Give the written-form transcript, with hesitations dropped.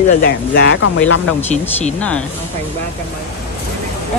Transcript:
Bây giờ giảm giá còn 15 đồng 99 này. Thành 300 mấy.